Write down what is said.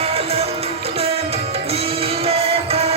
ఈ లోక.